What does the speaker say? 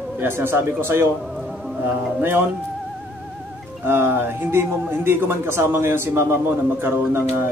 Kaya sinasabi ko sa iyo, ngayon, hindi ko man kasama ngayon si mama mo na magkaroon ng